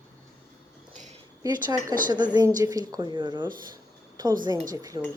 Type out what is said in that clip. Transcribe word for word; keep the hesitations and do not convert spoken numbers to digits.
Bir çay kaşığı da zencefil koyuyoruz. Toz zencefil olur.